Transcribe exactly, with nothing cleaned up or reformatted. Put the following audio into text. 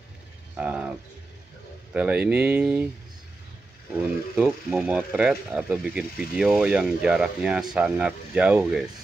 Nah, tele ini untuk memotret atau bikin video yang jaraknya sangat jauh guys.